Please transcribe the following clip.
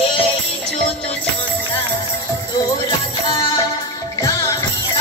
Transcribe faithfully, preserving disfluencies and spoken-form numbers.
এই চতুর ছন্দা তো রাধা।